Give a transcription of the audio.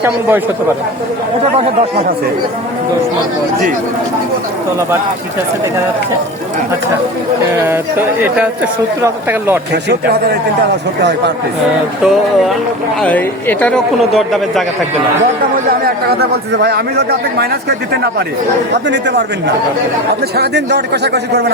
কেমন বয়স হতে পারে? ওটার বয়স 10 মাস আছে। 10 মাস বয়স। জি। তলাবাট ঠিক আছে দেখা যাচ্ছে। আচ্ছা, তো এটা হচ্ছে 70,000 টাকা লট। 70,000 এই তিনটা 70 হয় পার পিস। তো এটারও কোনো দরদামের জায়গা থাকবে না? দরদাম হলে আমি একটা কথা বলছি যে ভাই, আমি যদি আপনাকে মাইনাস করে দিতে না পারি, আপনি নিতে পারবেন না। আপনি সারাদিন দর কষাকষি করবেন।